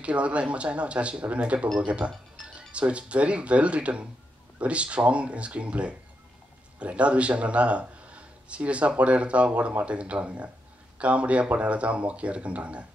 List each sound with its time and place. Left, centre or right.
0.0 s speech: right